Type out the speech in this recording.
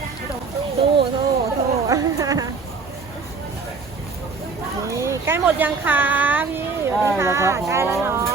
สู้สู้สู้ นี่ใกล้หมดยังคะพี่สวัสดีค่ะใกล้แล้วเนาะ